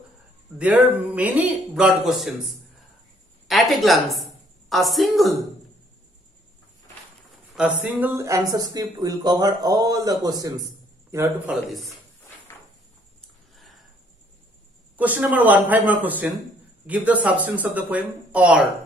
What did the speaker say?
There are many broad questions. At a glance, a single answer script will cover all the questions. You have to follow this. Question number 1, 5 mark question. Give the substance of the poem or.